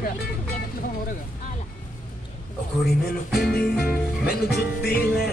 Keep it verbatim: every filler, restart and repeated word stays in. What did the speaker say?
ओ कुड़ी मैनू कहंदी मैनू जुत्ती।